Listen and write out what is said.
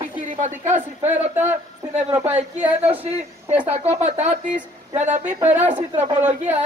Επιχειρηματικά συμφέροντα στην Ευρωπαϊκή Ένωση και στα κόμματά της για να μην περάσει η τροπολογία.